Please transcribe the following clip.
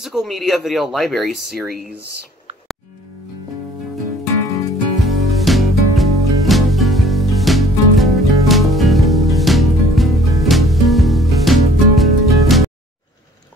Physical Media Video Library Series.